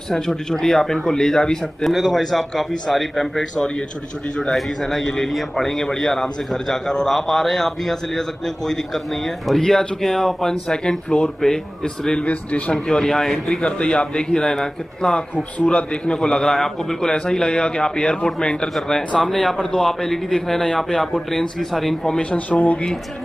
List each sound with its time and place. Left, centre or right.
0.1 s a man's voice: centre
12.7 s a man's voice: centre
22.1 s speech: centre